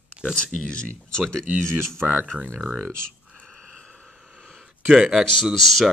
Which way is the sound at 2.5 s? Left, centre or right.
Centre.